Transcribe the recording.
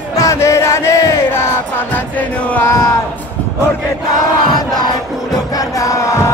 Bandera negra, parlante no hay, porque esta banda es puro carnaval.